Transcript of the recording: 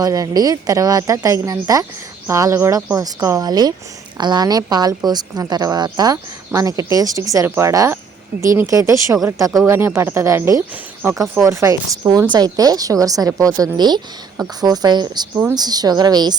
తర్వాత తగినంత పాలు కూడా పోసుకోవాలి. అలానే పాలు పోసుకున్న తర్వాత మనకి టేస్ట్కి సరిపడా, దీనికైతే షుగర్ తక్కువగానే పడుతుందండి. ఒక 4-5 స్పూన్స్ అయితే షుగర్ సరిపోతుంది. ఒక 4-5 స్పూన్స్ షుగర్ వేసి.